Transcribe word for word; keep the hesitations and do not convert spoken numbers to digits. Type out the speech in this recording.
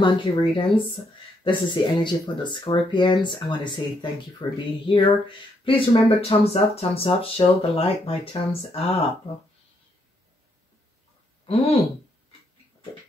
Monthly readings. This is the energy for the Scorpions. I want to say thank you for being here. Please remember, thumbs up, thumbs up, show the like by thumbs up. Mm.